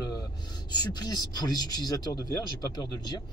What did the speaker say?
supplice pour les utilisateurs de VR, j'ai pas peur de le dire.